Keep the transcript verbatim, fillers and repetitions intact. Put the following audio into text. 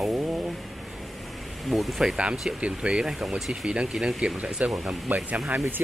bốn phẩy tám triệu tiền thuế này, cộng với chi phí đăng ký đăng kiểm sẽ rơi khoảng tầm bảy trăm hai mươi triệu.